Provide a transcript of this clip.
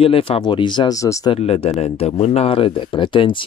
Ele favorizează stările de neîndemânare, de pretenție.